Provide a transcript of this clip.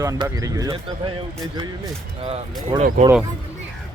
બાકી રહી ગયો. તો ભાઈ એવું કઈ જોયું નહીં. ઘોડો ઘોડો.